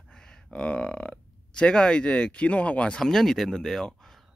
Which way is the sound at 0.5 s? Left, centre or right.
Left.